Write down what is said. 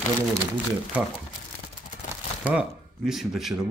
Trebalo da bude kako? Pa, mislim da će da